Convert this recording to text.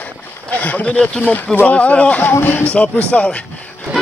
On va donner à tout le monde de pouvoir le faire. C'est un peu ça, ouais.